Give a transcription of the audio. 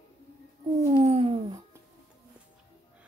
Ooh.